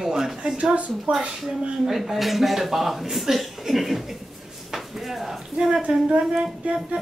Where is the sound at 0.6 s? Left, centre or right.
Right.